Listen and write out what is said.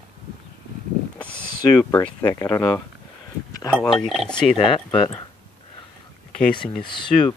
Super thick. I don't know how well you can see that, but the casing is super